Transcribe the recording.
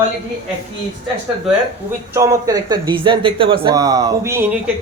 Quality একটি Chester drawer, খুবই চমৎকার একটা ডিজাইন দেখতে পাচ্ছেন, খুবই ইউনিক।